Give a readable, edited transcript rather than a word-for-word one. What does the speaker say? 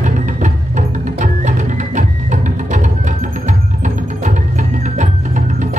(no speech)